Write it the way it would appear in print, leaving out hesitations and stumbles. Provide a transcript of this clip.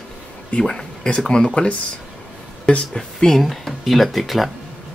Y bueno, ¿ese comando cuál es? Es fin y la tecla.